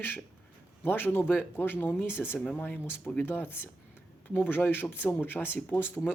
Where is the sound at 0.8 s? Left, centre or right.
Left.